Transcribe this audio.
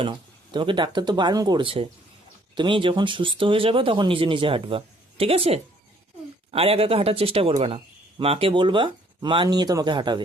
কেন? তোমাকে ডাক্তার তো বারণ করেছে। তুমি যখন সুস্থ হয়ে যাবে তখন নিজে নিজে হাঁটবা, ঠিক আছে? আর একা একা হাঁটার চেষ্টা করবে না, মাকে বলবা, মা নিয়ে তোমাকে হাঁটাবে।